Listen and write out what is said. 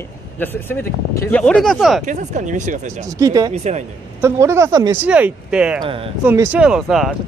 じゃあせめて警察いや、俺がさ、警察官に見せてください。じゃあ聞いて。見せないんで。多分俺がさ、飯屋行って、その飯屋のさ、ちょっ